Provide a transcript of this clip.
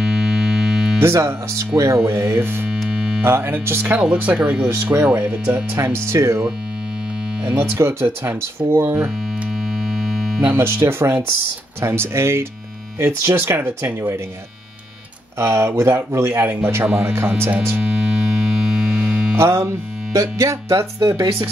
This is a square wave, and it just kind of looks like a regular square wave. It's at times 2, and let's go up to times 4. Not much difference. Times 8. It's just kind of attenuating it without really adding much harmonic content. But yeah, that's the basics.